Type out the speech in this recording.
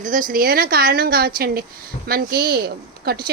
వస్తుంది. ఏదైనా కారణం కావచ్చండి మనకి కట్టు.